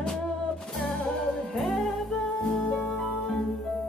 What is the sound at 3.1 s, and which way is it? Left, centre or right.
Music, centre.